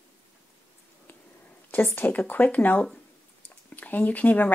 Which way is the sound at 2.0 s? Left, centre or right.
Left.